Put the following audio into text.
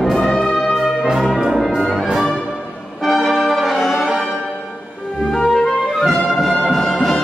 (no speech)